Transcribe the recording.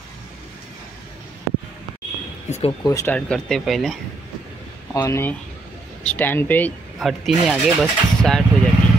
इसको को स्टार्ट करते पहले, ऑन है, स्टैंड पे हटती नहीं आगे, बस स्टार्ट हो जाती है।